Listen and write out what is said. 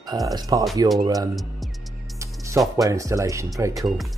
as part of your software installation. Very cool.